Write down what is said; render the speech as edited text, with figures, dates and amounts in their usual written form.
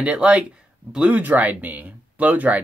And it like blow dried me.